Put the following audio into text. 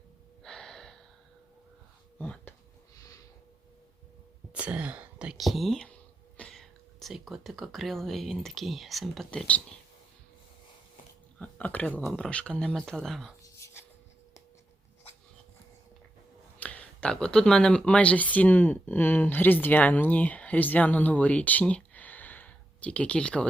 От. Це такі. Цей котик акриловий, він такий симпатичний. Акрилова брошка, не металева. Так, отут в мене майже всі різдвяні, різдвяно-новорічні. Тільки кілька.